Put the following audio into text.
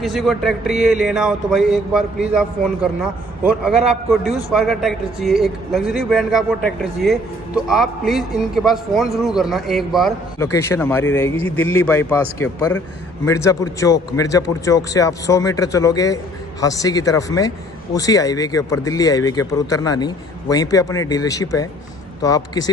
किसी को ट्रैक्टर ये लेना हो तो भाई एक बार प्लीज़ आप फ़ोन करना। और अगर आपको ड्यूस फायर का ट्रैक्टर चाहिए, एक लग्जरी ब्रांड का आपको ट्रैक्टर चाहिए, तो आप प्लीज़ इनके पास फ़ोन ज़रूर करना एक बार। लोकेशन हमारी रहेगी जी दिल्ली बाईपास के ऊपर मिर्ज़ापुर चौक। मिर्ज़ापुर चौक से आप 100 मीटर चलोगे हांसी की तरफ में, उसी हाईवे के ऊपर, दिल्ली हाईवे के ऊपर उतरना नहीं, वहीं पे अपनी डीलरशिप है। तो आप किसी